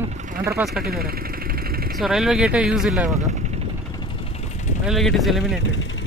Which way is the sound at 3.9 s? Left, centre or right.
Centre.